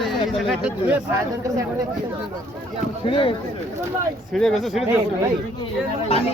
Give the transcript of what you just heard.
ছিঁড়ে গেছে, ছিঁড়ে গেছে।